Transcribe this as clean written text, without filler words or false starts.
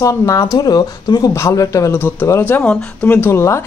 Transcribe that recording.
1 না ধরেও তুমি খুব ভালো একটা ভ্যালু ধরতে পারো। যেমন তুমি ধরলা।